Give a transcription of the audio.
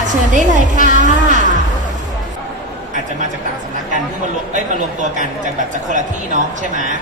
เชิญได้เลยค่ะ อาจจะมาจากต่างสำนักกันเพิ่งมารวมตัวกันจากแบบจากคนละที่เนาะใช่ไหม